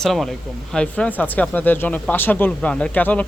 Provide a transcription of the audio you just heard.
আসসালামু আলাইকুম। Hi friends, আজকে আপনাদের জন্য পাশা গোল্ড ব্র্যান্ডের ক্যাটালগ।